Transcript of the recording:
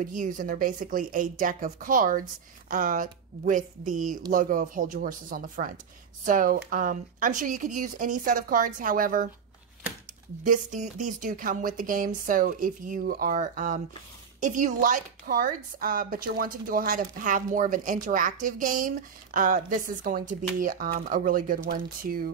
Use, and they're basically a deck of cards with the logo of Hold Your Horses on the front. So I'm sure you could use any set of cards. However, these do come with the game. So if you are if you like cards, but you're wanting to go ahead and have more of an interactive game, this is going to be a really good one to